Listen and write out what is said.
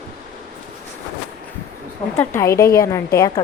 ఎంత టైర్డ్ అయ్యానంటే అక్కడ.